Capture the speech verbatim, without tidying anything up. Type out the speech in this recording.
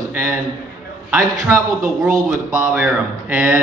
And I've traveled the world with Bob Arum, and.